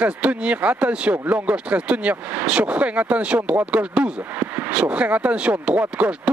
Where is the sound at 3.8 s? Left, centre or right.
Right.